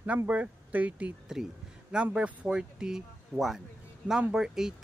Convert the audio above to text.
Number 33, number 41, number 18.